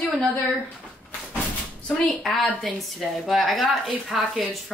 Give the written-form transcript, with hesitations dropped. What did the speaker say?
Do another, so many ad things today, but I got a package from